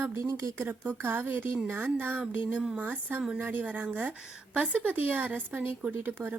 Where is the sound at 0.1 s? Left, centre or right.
Right.